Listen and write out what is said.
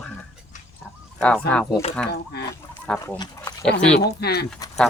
5ครับ9565 ครับผม FC 65 ครับ